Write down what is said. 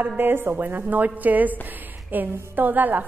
Tardes o buenas noches en toda la